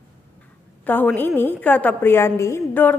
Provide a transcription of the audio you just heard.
Tahun ini, kata Priyandi, door